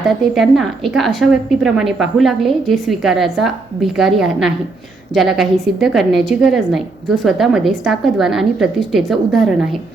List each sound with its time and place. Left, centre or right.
0.1 s a woman's voice: centre